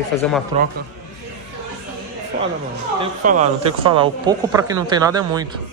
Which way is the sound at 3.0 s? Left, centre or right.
Centre.